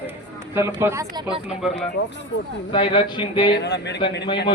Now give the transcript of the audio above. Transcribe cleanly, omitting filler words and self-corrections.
चल, फर्स्ट नंबरला साईराज शिंदे, तन्मय.